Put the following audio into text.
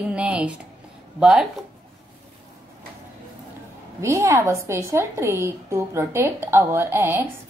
Nest. But we have a special trick to protect our eggs.